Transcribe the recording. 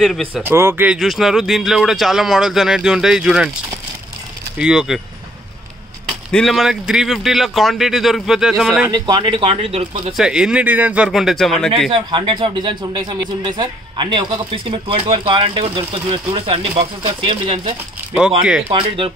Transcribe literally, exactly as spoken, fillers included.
Rupees sir. Okay, చూసినారు, దీంట్లో కూడా చాలా మోడల్స్ అనేది ఉంటాయి చూడండి. ఇవి ఓకే, దీంట్లో మనకి త్రీ ఫిఫ్టీలో క్వాంటిటీ దొరికిపోతాయి సార్ మనకి. అన్ని క్వాంటిటీ క్వాంటిటీ దొరికిపోతుంది. సార్ ఎన్ని డిజైన్స్ వరకు ఉంటాయి సార్ మనకి? Hundreds of designs ఉంటాయి సార్, మీకు ఉంటాయి సార్. అన్ని ఒక్కొక్క పీస్ కి మీకు ట్వెల్వ్ ట్వెల్వ్ కావాలంటే కూడా దొరుకుతుంది. చూడండి చూడండి సార్, అన్ని boxes same designs. Okay. Quantity.